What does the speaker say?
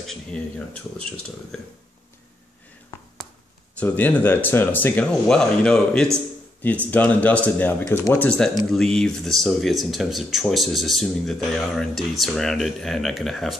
Section here, you know, Tula's just over there. So at the end of that turn, I was thinking, oh wow, you know, it's done and dusted now, because what does that leave the Soviets in terms of choices, assuming that they are indeed surrounded and are going to have